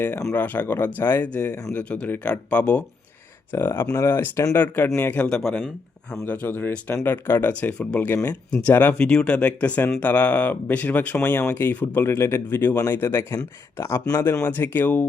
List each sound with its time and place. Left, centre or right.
0.0 s speech: left
3.5 s speech: left
5.2 s speech: centre
6.2 s speech: left